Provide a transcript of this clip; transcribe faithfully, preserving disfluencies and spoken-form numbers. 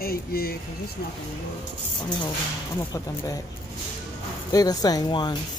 Eight, yeah, because it's not gonna work. Let me hold on. I'm gonna put them back. They the same ones.